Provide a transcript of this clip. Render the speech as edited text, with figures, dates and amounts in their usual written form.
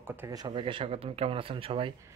পক্ষ থেকে সবাইকে স্বাগতম। কেমন আছেন সবাই?